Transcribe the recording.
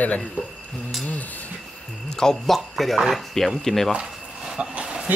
ได้เลย เขาบล็อกเทีเดียวเลย เปียกมันกินได้ปะ?